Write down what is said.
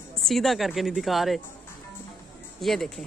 सीधा करके नहीं दिखा रहे। ये देखें।